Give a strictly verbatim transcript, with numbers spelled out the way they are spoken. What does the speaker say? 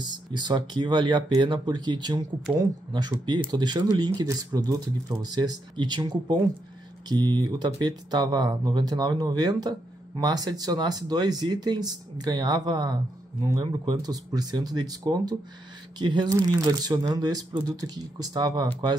Isso aqui valia a pena porque tinha um cupom na Shopee, tô deixando o link desse produto aqui pra vocês, e tinha um cupom que o tapete tava noventa e nove reais e noventa centavos, mas se adicionasse dois itens, ganhava não lembro quantos por cento de desconto, que resumindo, adicionando esse produto aqui que custava quase